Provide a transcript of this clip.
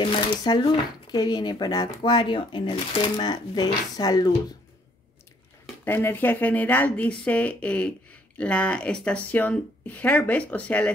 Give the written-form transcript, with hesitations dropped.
Tema de salud, ¿qué viene para Acuario en el tema de salud? La energía general dice la estación Herbes, o sea, la